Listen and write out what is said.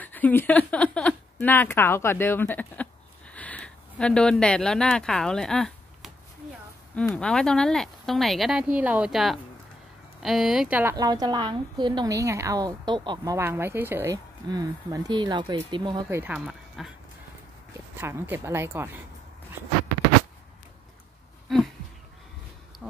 หน้าขาวกว่าเดิมเลย โดนแดดแล้วหน้าขาวเลยอ่ะ วางไว้ตรงนั้นแหละ ตรงไหนก็ได้ที่เราจะ เออเราจะล้างพื้นตรงนี้ไง เอาโต๊ะออกมาวางไว้เฉยๆเหมือนที่เราเคยติโมเขาเคยทำอ่ะ เก็บถังเก็บอะไรก่อน